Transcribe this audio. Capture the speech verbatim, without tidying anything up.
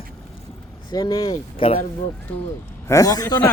চেনে। কেডা? ভক্ত। হ্যাঁ।